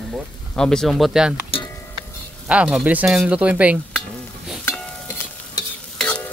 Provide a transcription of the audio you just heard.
Oh, bilis lumambot yan. Ah, mabilis na yan lutuin, Peng.